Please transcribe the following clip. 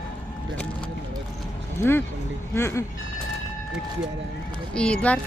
ઈ Dwarka.